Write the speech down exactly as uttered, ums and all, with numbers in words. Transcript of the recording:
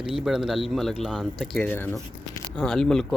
ಇಲ್ಲಿ ಬೇಡ ಅಂದರೆ ಅಲ್ಲಿ ಮಲಗಲಾ ಅಂತ ಕೇಳಿದೆ ನಾನು. ಹಾಂ, ಅಲ್ಲಿ ಮಲ್ಕೋ.